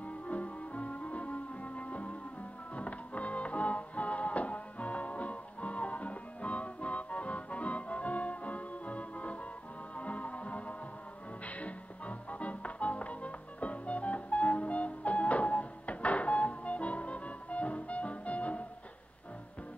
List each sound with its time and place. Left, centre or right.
0.0 s music: left